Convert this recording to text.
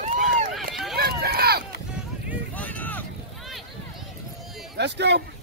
Let's go.